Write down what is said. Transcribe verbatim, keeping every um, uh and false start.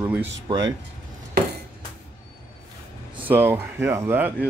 Release spray. So yeah, that is.